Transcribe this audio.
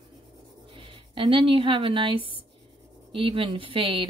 And then you have a nice even fade.